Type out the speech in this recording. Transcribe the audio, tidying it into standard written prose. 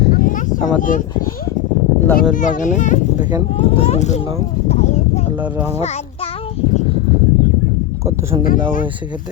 আমাদের লাউয়ের বাগানে। দেখেন কত সুন্দর লাউ, আল্লাহর রহমত, কত সুন্দর লাউ হয়েছে খেতে।